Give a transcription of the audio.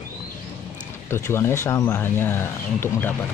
Tujuannya sama, hanya untuk mendapatkan.